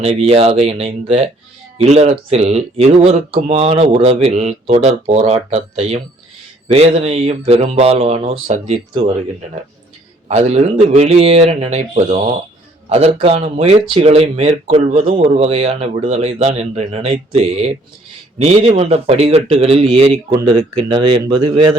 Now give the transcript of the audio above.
மனைவியாக இணைந்த இல்லறத்தில் இருவருக்குமான உறவில் தொடர் போராட்டத்தையும் வேதனையையும் பெரும்பாலானோர் சந்தித்து வருகின்றனர். அதிலிருந்து வெளியேற நினைப்பதும் அதற்கான முயற்சிகளை மேற்கொள்வதும் ஒரு வகையான விடுதலை தான் என்று நினைத்து நீதிமன்ற படிக்கட்டுகளில் ஏறிக்கொண்டிருக்கின்றனர் என்பது வேதனை.